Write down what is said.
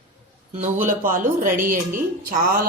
నువ్వుల పాలు రెడీ అండి. చాలా.